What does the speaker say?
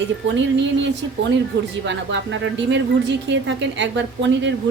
এই যে পনির নিয়ে নিয়েছি, পনির ভুর্জি বানাবো। আপনারা ডিমের ভুর্জি খেয়ে থাকেন, একবার পনিরের।